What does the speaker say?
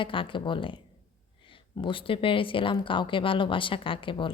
কাকে বলে, বুঝতে পেরেছিলাম কাউকে ভালোবাসা কাকে বলে।